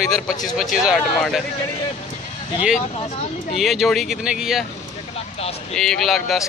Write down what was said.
इधर 25-25 हज़ार डिमांड है। ये जोड़ी कितने की है? 1 लाख 10।